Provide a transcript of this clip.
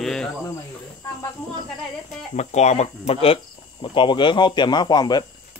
ตัดมาใหม่เลย ตำบักม่วงก็ได้เด้อเตะ มะกอก บักเอิก มะกอกบักเอิกเฮาเตรียมมาพร้อมเบิด